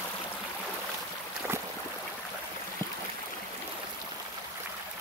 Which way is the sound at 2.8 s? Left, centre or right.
Centre.